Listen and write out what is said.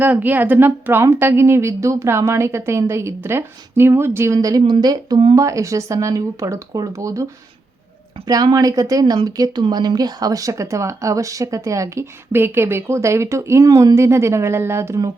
ಹಾಗಾಗಿ ಅದನ್ನು ಪ್ರಾಂಪ್ಟಾಗಿ ನೀವಿದ್ದು ಪ್ರಾಮಾಣಿಕತೆಯಿಂದ ಇದ್ದರೆ ನೀವು ಜೀವನದಲ್ಲಿ ಮುಂದೆ ತುಂಬ ಯಶಸ್ಸನ್ನು ನೀವು ಪಡೆದುಕೊಳ್ಬೋದು. ಪ್ರಾಮಾಣಿಕತೆ, ನಂಬಿಕೆ ತುಂಬ ನಿಮಗೆ ಅವಶ್ಯಕತೆಯಾಗಿ ಬೇಕೇ ಬೇಕು. ದಯವಿಟ್ಟು ಇನ್ನು ಮುಂದಿನ ದಿನಗಳಲ್ಲಾದ್ರೂ.